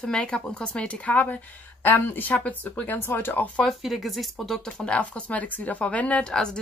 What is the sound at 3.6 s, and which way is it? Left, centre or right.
Speech, centre.